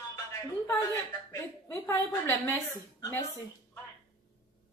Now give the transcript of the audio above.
M pa gen, pa gen pwoblèm, mèsi, mèsi.